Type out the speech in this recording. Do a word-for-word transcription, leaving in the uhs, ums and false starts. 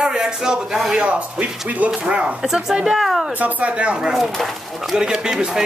X L, but now we asked. We, we looked round. It's upside down. It's upside down, bro. You gotta get Bieber's face.